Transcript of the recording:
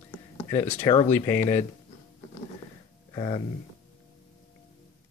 And it was terribly painted. And